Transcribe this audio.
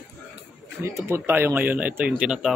Dito po tayo ngayon. Ito yung tinatawag.